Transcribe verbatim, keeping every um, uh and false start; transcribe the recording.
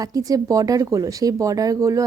বাকি যে বর্ডারগুলো, সেই বর্ডারগুলো।